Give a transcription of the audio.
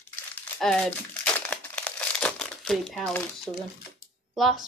Three pals. So then last.